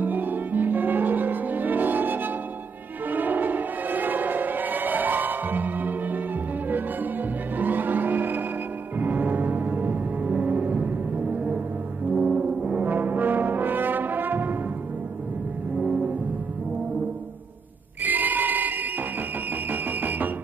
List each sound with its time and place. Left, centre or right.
0.0 s music: right
7.5 s music: right
12.2 s music: right
12.8 s brass instrument: right
18.0 s choir: right
19.7 s music: right